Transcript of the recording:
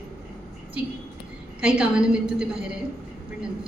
ठीक, काही कामानिमित्त ते बाहेर आहेत, पण नंतर.